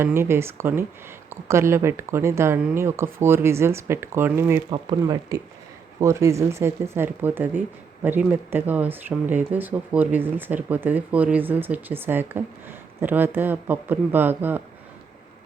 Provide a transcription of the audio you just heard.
అన్నీ వేసుకొని కుక్కర్లో పెట్టుకొని దాన్ని ఒక 4 విజిల్స్ పెట్టుకోండి. మీ పప్పును బట్టి 4 విజిల్స్ అయితే సరిపోతుంది, మరీ మెత్తగా అవసరం లేదు. సో 4 విజిల్స్ సరిపోతుంది. 4 విజిల్స్ వచ్చేసాక తర్వాత పప్పుని బాగా.